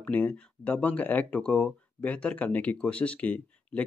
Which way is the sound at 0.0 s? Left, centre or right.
Centre.